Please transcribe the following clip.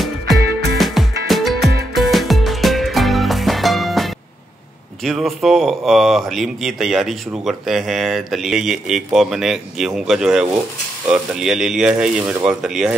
जी दोस्तों, हलीम की तैयारी शुरू करते हैं। दलिया, ये एक पाव मैंने गेहूं का जो है वो दलिया ले लिया है। ये मेरे पास दलिया है।